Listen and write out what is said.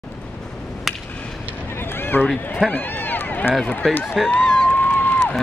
Brody Tennant has a base hit.